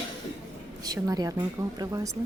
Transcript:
Що нарядненького привезли?